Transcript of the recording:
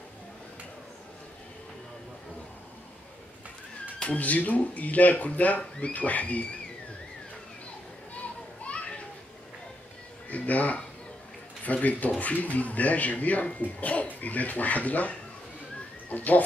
ونزيدوا إلى كنا متوحدين، إن فبالضعف منا جميع القوة، إذا توحدنا الضعف.